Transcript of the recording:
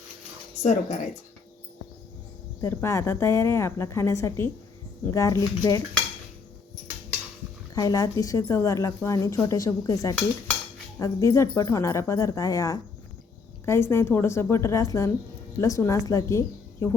सर्व करायचा. तर पहा, आता तयार आहे आपला खाण्यासाठी गार्लिक ब्रेड. खायला अतिशय चवदार लागतो आणि छोट्याशा भुकेसाठी अगदी झटपट होणारा पदार्थ आहे हा. काहीच नाही, थोडंसं बटर असलं, लसूण असलं की हे.